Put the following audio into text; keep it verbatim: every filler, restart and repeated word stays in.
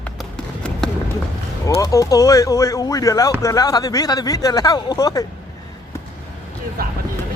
โอ้โอ้โอ้ยโอ้ยโอ้ยเดือดแล้วเดือดแล้วสามสิบวิสามสิบวิเดือดแล้วโอ้ย ชื่อสามนาทีแล้วไม่